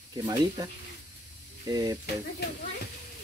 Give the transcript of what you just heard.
Quemadita. Pues.